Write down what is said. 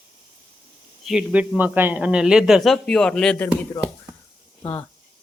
Seat બીટમાં કાંઈ અને leather છે, પ્યોર લેધર મિત્રો. હા.